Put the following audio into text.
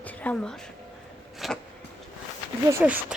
Tren var. Arkadaşlar şu